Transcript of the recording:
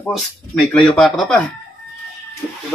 Tapos, may Cleopatra pa.